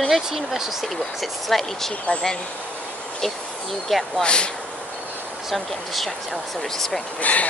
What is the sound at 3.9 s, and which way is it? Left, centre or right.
Speech, centre.